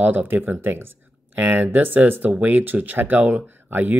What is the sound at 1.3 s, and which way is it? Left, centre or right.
Speech, right.